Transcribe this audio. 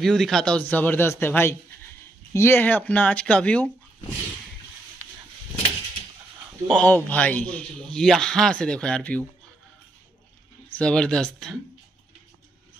View दिखाता हूँ, ज़बरदस्त है भाई। ये है अपना आज का व्यू। ओ भाई यहाँ से देखो यार व्यू ज़बरदस्त।